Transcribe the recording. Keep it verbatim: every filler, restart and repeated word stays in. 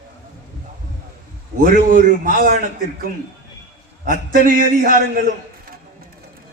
ஒரு ஒரு மாகாணத்திற்கும் அத்தனை அதிகாரங்களும்.